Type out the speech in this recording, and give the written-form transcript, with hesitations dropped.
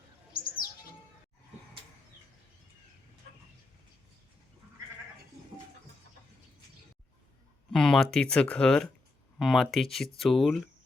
मातीचं घर, मातीची चूल.